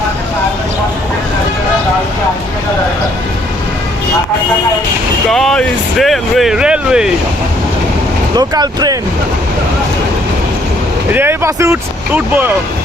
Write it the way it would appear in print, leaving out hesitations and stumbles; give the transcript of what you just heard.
Guys, railway, railway, local train. এই বাসে উঠবো।